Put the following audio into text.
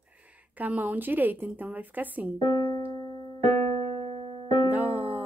Com a mão direita, então vai ficar assim. Dó.